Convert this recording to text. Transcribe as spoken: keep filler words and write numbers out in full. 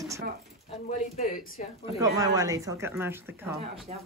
And welly boots, yeah. I've got my wellies, I'll get them out of the car.